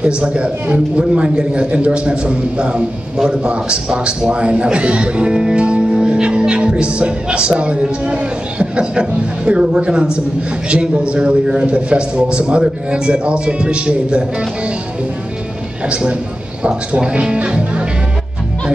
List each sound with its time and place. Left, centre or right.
0.0 s a man's voice: right
15.9 s a man's voice: right